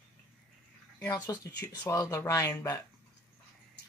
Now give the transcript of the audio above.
You're not supposed to swallow the rind, but